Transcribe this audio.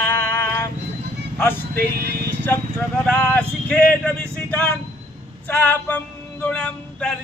हस्ते चक्रगदा शिखेटविशिखां चापं गुणं।